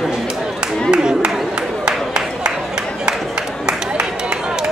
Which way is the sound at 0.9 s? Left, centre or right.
Centre.